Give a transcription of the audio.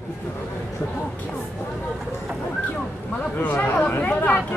Occhio, occhio. Ma la fuscella l'ha preparata?